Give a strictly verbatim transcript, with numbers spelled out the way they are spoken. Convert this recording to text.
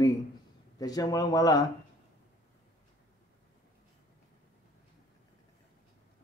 त्याच्यामुळं मला.